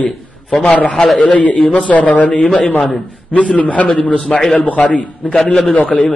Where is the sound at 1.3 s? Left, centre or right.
Left.